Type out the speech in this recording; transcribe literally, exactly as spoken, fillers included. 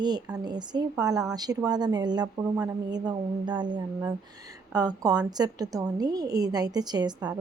అనేసి వాళ్ళ ఆశీర్వాదం ఎల్లప్పుడూ మన మీద ఉండాలి అన్న కాన్సెప్ట్తోని ఇదైతే చేస్తారు.